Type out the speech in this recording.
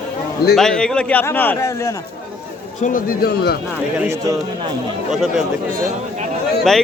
ভাই, এগুলো কি আপনার? 16 দিন। এখানে কিন্তু কত পেঁয়াজ দেখতেছে ভাই।